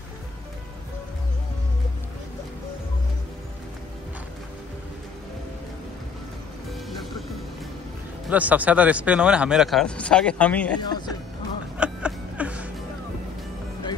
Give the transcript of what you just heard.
मतलब सबसे ज़्यादा रिस्क पे लोगों ने हमें रखा है, सबसे आगे हम ही हैं।